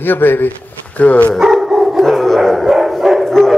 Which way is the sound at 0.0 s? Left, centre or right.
Left.